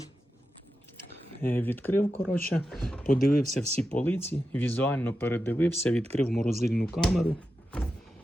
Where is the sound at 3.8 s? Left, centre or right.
Centre.